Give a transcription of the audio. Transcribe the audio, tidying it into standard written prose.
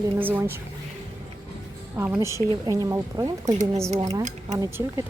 Комбінезончик. А вони ще є в Animal Print комбінезони, а не тільки.